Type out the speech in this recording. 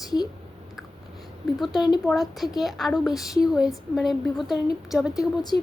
বিপত্তারিণী পড়ার থেকে আরও বেশি হয়েছে, মানে বিপত্তারিণী যবের থেকে পড়ছি।